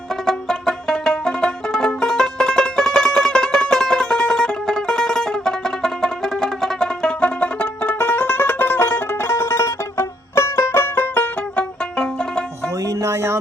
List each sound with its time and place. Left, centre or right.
0.3 s music: centre; by 11.6 s left
12.8 s music: right